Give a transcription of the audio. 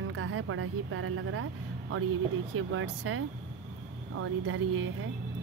का है, बड़ा ही प्यारा लग रहा है। और ये भी देखिए बर्ड्स है और इधर ये है।